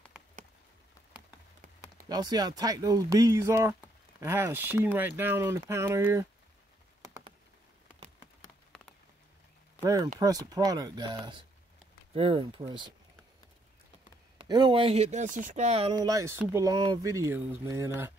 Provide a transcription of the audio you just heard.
Y'all see how tight those beads are? And how it's sheeting right down on the panel here? Very impressive product, guys. Very impressive. Anyway, hit that subscribe. I don't like super long videos, man.